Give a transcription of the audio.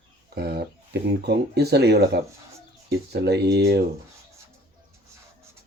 ก็เป็นของอิสราเอลล่ะครับ อิสราเอล